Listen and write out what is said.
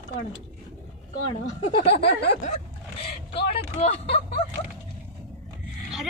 କ'ଣ କ'ଣ କ'ଣ କୁହ?